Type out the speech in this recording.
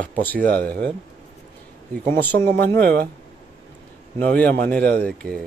Rasposidades, ¿ven? Y como son gomas nuevas, no había manera de que